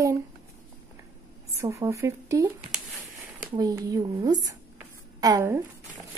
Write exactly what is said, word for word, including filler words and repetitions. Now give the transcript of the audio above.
ten. So for fifty we use L.